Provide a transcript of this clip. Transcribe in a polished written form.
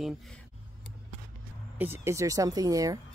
Is there something there?